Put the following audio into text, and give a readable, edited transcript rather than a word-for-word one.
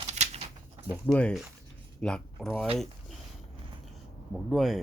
บวกด้วยหลักร้อย บวกด้วย